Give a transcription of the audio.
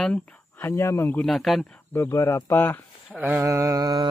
Hanya menggunakan beberapa.